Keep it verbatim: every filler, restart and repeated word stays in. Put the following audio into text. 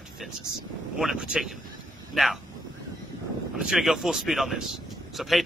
Defenses. One in particular. Now, I'm just gonna go full speed on this. So pay